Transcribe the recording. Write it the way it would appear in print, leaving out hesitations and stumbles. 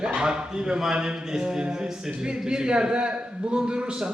Maddi ve manevi desteğinizi hissediyorum. Bir yerde bulundurursanız.